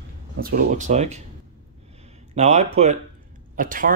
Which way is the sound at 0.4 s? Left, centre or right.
Right.